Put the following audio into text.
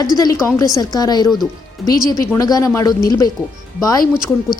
ರಾಜ್ಯದಲ್ಲಿ ಕಾಂಗ್ರೆಸ್ ಸರ್ಕಾರ ಇರೋದು, ಬಿಜೆಪಿ ಗುಣಗಾನ ಮಾಡೋದು ನಿಲ್ಬೇಕು, ಬಾಯಿ ಮುಚ್ಕೊಂಡು.